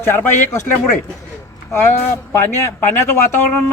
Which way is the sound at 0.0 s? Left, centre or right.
Left.